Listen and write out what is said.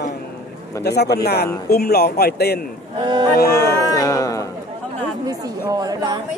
จะเศร้ากำนันอุ้มร้องอ่อยเต้น มีสี่อแล้วนะ